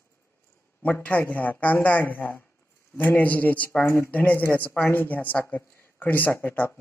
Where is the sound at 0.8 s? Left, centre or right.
Left.